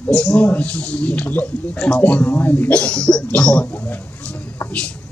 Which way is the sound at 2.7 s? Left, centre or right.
Centre.